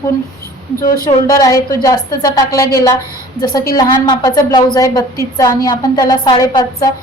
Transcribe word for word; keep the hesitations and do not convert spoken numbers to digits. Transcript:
जो शोल्डर आहे तो जास्तचा टाकला गेला, जसं की लहान मापाचा ब्लाऊज आहे बत्तीसचा आणि आपण त्याला साडेपाचचा.